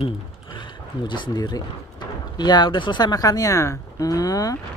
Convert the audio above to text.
Muji sendiri. Ya, udah selesai makannya.